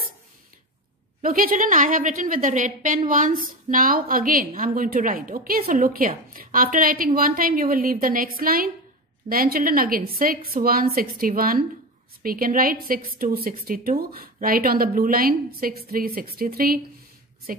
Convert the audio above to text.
Look here children, I have written with the red pen once. Now again I am going to write. Okay, so look here. After writing one time, you will leave the next line. Then children again 6 1 61. Speak and write. 6 2 62. Write on the blue line. 6 3 63. 6.